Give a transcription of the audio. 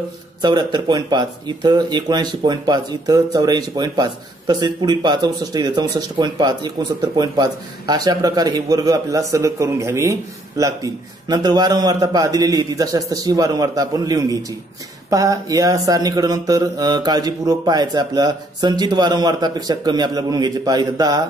74.5, इथं 79.5, इथं 84.5, तसेच पुढील पहा 64, इथं 64.5, 69.5 अशा प्रकारे हे वर्ग आपल्याला सलग करून घ्यावे लागतील. नंतर वारंवारता पहा दिलेली ती जशास तशी वारंवारता आपण लिहून घ्यायची. पहा या सारणीकडे नंतर काळजीपूर्वक पाहायचं आपल्याला संचित वारंवारतापेक्षा कमी आपल्याला बनवून घ्यायचे. पहा इथं 10.